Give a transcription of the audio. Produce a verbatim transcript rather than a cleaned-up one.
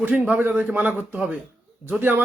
কঠিনভাবে তাদেরকে মানা করতে হবে। যদি আমার।